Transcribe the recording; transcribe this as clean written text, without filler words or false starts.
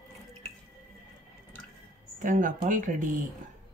தேங்காய் பால் ரெடி.